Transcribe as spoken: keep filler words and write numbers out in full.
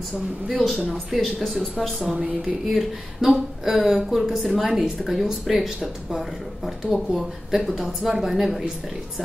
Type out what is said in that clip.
Un vilšanās tieši, kas jūs personīgi ir, nu, kur, kas ir mainījis tā kā jūsu priekšstatu par, par to, ko deputāts var vai nevar izdarīt.